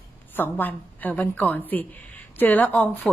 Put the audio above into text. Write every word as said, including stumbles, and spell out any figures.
สองวันเออวันก่อนสิ เจอละอองฝน